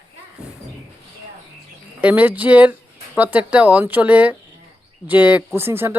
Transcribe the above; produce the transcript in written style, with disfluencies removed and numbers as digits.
MSG এর প্রত্যেকটা অঞ্চলে যে কোচিং সেন্টার।